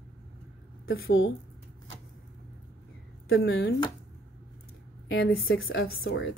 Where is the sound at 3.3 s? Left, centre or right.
Left.